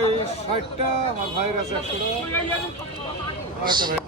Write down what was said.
60টা, আমার ভাইয়ের আছে 100টা, আমার একটা ভাই।